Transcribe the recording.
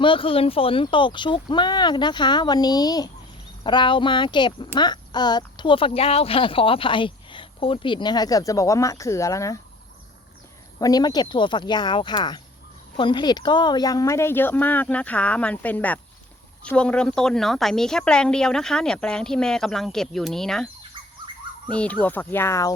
เมื่อคืนฝนตกชุกมากนะคะ วันนี้ เรามาเก็บถั่วฝักยาวค่ะ ขออภัยพูดผิดนะคะ เกือบจะบอกว่ามะเขือแล้วนะ วันนี้มาเก็บถั่วฝักยาวค่ะ ผลผลิตก็ยังไม่ได้เยอะมากนะคะ มันเป็นแบบ ช่วงเริ่มต้นเนาะแต่มีแค่แปลงเดียวนะคะ เนี่ยแปลงที่แม่กำลังเก็บอยู่นี้นะ มีถั่วฝักยาว